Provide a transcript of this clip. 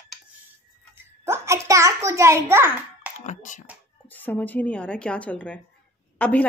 तो अटैक हो जाएगा। अच्छा, कुछ समझ ही नहीं आ रहा है क्या चल रहा है अभी।